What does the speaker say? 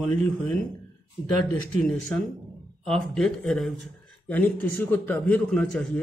Only when the destination of death arrives, यानी किसी को तभी रुकना चाहिए।